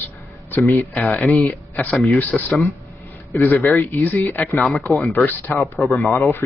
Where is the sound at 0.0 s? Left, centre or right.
Left.